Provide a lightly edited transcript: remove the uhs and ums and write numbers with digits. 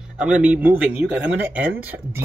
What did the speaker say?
I'm going to be moving you guys. I'm going to end the